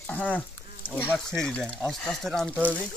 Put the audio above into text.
হ্যাঁ, ওবার ছেড়ে দেয়, আস্তে আস্তে টানতে হবে।